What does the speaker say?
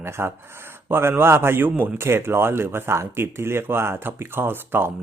นะครับ ว่ากันว่าพายุหมุนเขตร้อนหรือภาษาอังกฤษที่เรียกว่า tropical storm.